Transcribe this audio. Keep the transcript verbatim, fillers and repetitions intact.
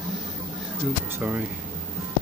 Oops, sorry.